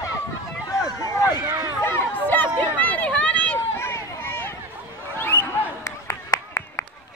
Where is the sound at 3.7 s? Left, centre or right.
Left.